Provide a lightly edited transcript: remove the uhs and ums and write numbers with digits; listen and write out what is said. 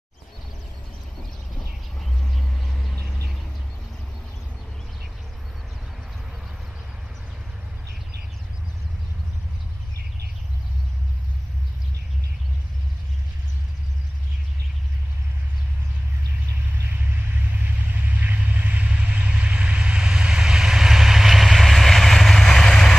(no speech)